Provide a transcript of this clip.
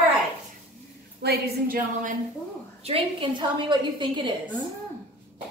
All right, ladies and gentlemen, drink and tell me what you think it is.